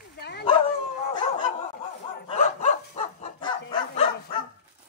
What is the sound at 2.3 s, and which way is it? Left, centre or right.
Bow-wow, centre.